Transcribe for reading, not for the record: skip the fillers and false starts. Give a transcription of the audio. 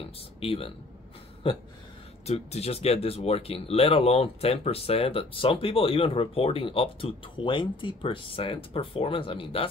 even to just get this working, let alone 10%. Some people even reporting up to 20% performance. I mean,